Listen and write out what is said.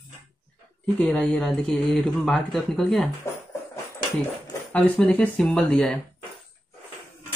ठीक है, ये रहा, देखिए ये रिबन बाहर की तरफ निकल गया। ठीक, अब इसमें देखिए सिंबल दिया है।